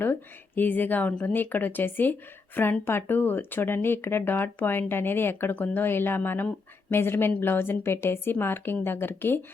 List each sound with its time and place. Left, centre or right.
0.0 s speech: left